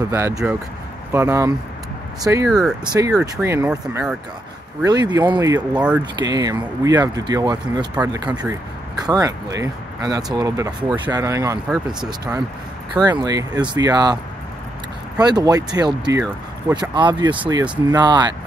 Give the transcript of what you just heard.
A bad joke. But say you're a tree in North America. Really the only large game we have to deal with in this part of the country currently, and that's a little bit of foreshadowing on purpose this time, currently is the probably the white-tailed deer, which obviously is not